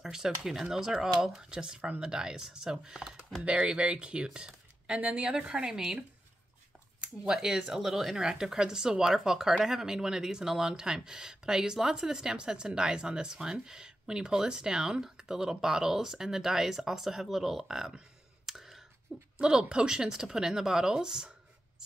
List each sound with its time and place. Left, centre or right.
0.0 s speech: centre
7.3 s speech: centre
19.3 s speech: centre